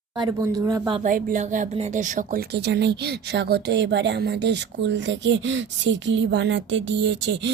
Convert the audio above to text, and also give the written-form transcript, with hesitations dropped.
আর বন্ধুরা, বাবাই ব্লগে আপনাদের সকলকে জানাই স্বাগত। এবারে আমাদের স্কুল থেকে সিকলি বানাতে দিয়েছে।